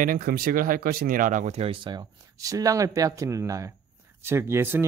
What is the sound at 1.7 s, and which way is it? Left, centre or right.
Speech, right.